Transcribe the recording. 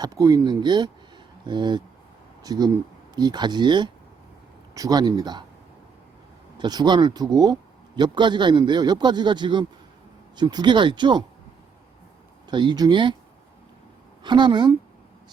잡고 있는 게 지금 이 가지의 주간입니다. 자, 주간을 두고 옆가지가 있는데요. 옆가지가 지금 두 개가 있죠. 자, 이 중에 하나는